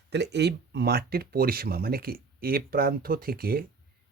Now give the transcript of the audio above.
তাহলে এই মাঠটির পরিসীমা মানে কি এ প্রান্ত থেকে।